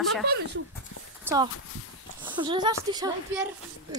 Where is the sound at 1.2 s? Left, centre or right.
Centre.